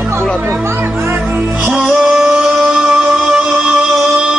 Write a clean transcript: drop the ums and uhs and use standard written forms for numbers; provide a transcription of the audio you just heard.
Calculator.